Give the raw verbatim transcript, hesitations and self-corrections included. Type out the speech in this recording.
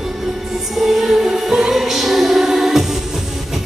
Display of affection.